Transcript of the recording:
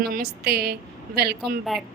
Namaste, welcome back.